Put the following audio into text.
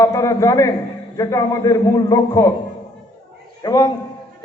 আপনারা জানেন যেটা আমাদের মূল লক্ষ্য। এবং।